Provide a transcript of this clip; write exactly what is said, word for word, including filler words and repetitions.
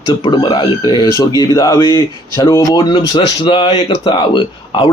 വാഴ്ത്തപ്പെടുമാറാകട്ടെ. സ്വർഗീയ പിതാവേ, ശലോമോനിലും ശ്രേഷ്ഠനായ കർത്താവ്. അവിടെ.